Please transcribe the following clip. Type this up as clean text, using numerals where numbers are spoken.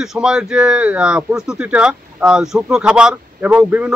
সময়ের যে প্রস্তুতিটা, শুকনো খাবার এবং বিভিন্ন।